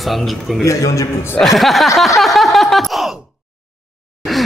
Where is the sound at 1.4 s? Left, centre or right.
Centre.